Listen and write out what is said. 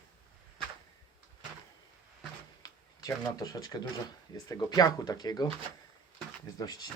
Ciemno troszeczkę, dużo jest tego piachu takiego. Jest dość